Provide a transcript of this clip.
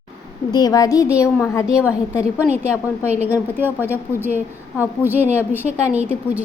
देवाधिदेव महादेव आहे, तरी पण इथे आपण पहिले गणपती बाप्पाच्या पूजेने, अभिषेकाने इथे पूजे.